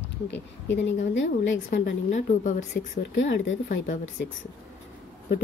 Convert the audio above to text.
Okay, இதை நீங்கள் வந்து உள்ளே எக்ஸ்பேண்ட் பண்ணிங்கன்னா 2 பவர் 6 இருக்குது, அடுத்தது 5 பவர் 6. இப்போ.